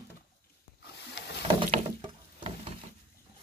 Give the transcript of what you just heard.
(no speech)